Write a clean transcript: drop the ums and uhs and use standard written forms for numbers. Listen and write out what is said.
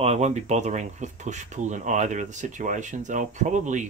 I won't be bothering with push-pull in either of the situations, and I'll probably